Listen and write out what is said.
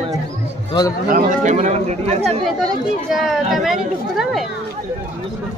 আচ্ছা, ভেতরে কি ক্যামেরা নিয়ে ঢুকতে দেবে?